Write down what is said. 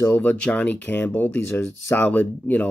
Silva, Johnny Campbell. These are solid,